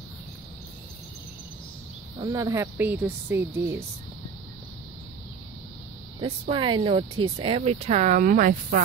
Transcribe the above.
I'm not happy to see this. That's why I notice every time I fly.